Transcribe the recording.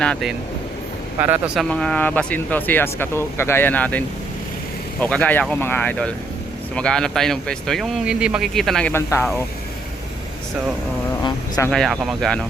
Natin para to sa mga bus enthusiast kagaya natin o kagaya ko, mga idol. So maghahanap tayo ng pwesto yung hindi makikita ng ibang tao. So saan kaya ako mag ano?